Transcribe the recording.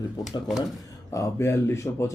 রিপোর্টটা করেন। 4200।